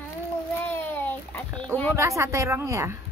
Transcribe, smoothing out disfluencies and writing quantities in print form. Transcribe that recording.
Guys, akhirnya Ungu rasa terong ya?